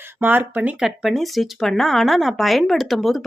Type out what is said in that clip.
Mark பண்ணி cut பண்ணி stitch பண்ணேன். ஆனால் நான் பயன்படுத்தும் போது.